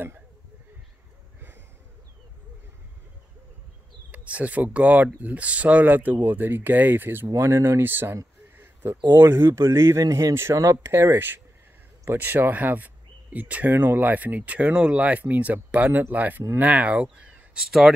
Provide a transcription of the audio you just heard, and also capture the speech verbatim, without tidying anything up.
It says, for God so loved the world that he gave his one and only Son, that all who believe in him shall not perish, but shall have eternal life. And eternal life means abundant life now, starting.